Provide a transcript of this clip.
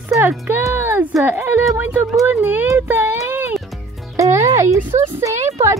Essa casa, ela é muito bonita, hein? É, isso sim, pode.